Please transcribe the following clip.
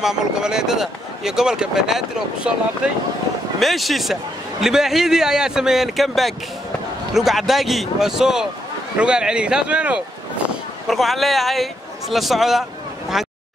Maamul goboleedada iyo gobolka Banaadir oo ku soo laabtay meeshiisa. Libaaxyadii ayaa sameeyeen comeback, rugcadaagii waa soo rogaal celiyey, saas meeno. Marka waxaan leeyahay isla socda.